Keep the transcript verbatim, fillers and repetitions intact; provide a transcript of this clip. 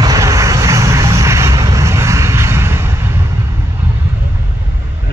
(no speech)